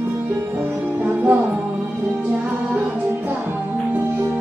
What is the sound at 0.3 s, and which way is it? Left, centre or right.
Music, right.